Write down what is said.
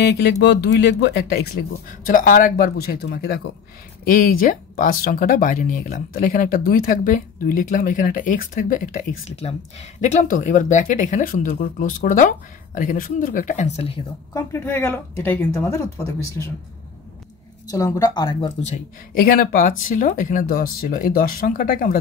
কি লিখবো? 2 লিখবো, একটা এক্স লিখবো। চলো আর একবার বুঝাই তোমাকে। দেখো এই যে 5 সংখ্যাটা বাইরে নিয়ে গেলাম, তাহলে এখানে একটা 2 থাকবে, 2 লিখলাম, এখানে একটা এক্স থাকবে, একটা এক্স লিখলাম তো। এবার ব্র্যাকেট এখানে সুন্দর করে ক্লোজ করে দাও, আর এখানে সুন্দর করে একটা অ্যান্সার লিখে দাও, কমপ্লিট হয়ে গেল। এটাই কিন্তু আমাদের উৎপাদক বিশ্লেষণ। চলো অঙ্কটা আর একবার বুঝাই। এখানে 5 ছিল, এখানে 10 ছিল, এই 10 সংখ্যাটাকে আমরা